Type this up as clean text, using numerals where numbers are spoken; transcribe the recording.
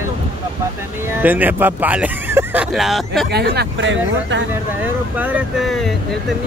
Papá tenía. Tenía papá. Es que hay unas preguntas. El verdadero padre, él tenía.